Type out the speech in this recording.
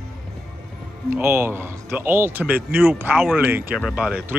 Oh, the ultimate new PowerLink, everybody.